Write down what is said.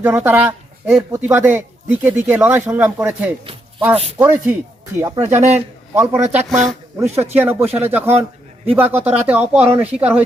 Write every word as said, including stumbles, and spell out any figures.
জনতারা এর প্রতিবাদে দিকে দিকে লড়াই সংগ্রাম করেছে বা করেছি। আপনারা জানেন, কল্পনা চাকমা উনিশশো ছিয়ানব্বই সালে যখন দিবাগত রাতে অপহরণের শিকার হয়ে।